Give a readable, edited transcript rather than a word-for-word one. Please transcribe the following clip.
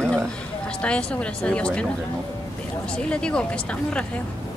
No, hasta eso, gracias a Dios que no. Pero sí le digo que está muy re feo.